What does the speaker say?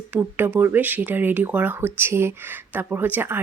পুরটা ভরবে সেটা রেডি করা হচ্ছে। তারপর হচ্ছে।